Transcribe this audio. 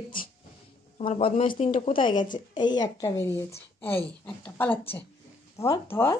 আমার বদমাইশ তিনটে কোথায় গেছে? এই একটা বেরিয়েছে, এই একটা পালাচ্ছে, ধর ধর।